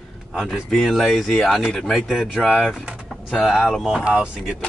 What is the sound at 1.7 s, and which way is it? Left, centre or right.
Speech, centre.